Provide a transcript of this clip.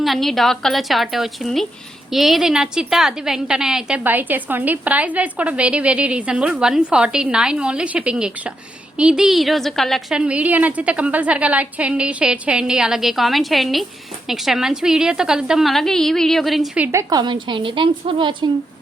అన్ని dark colour chart వచ్చింది. ఏది నచ్చితే అది వెంటనే అయితే బై చేసుకోండి. ప్రైస్ వైజ్ కూడా very very reasonable, 149 only, shipping extra. ఇది ఈరోజు కలెక్షన్. వీడియో నచ్చితే కంపల్సరిగా లైక్ చేయండి, షేర్ చేయండి, అలాగే కామెంట్ చేయండి. నెక్స్ట్ టైం మంచి వీడియోతో కలుద్దాం. అలాగే ఈ వీడియో గురించి ఫీడ్బ్యాక్ కామెంట్ చేయండి. Thanks for watching.